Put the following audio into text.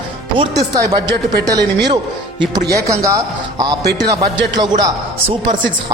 పూర్తి స్థాయి బడ్జెట్ పెట్టలేని మీరు ఇప్పుడు ఏకంగా ఆ పెట్టిన బడ్జెట్లో కూడా సూపర్ 6.